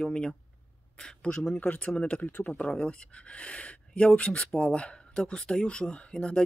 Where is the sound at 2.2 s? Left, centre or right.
Left.